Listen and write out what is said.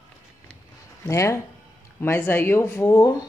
Né? Mas aí eu vou.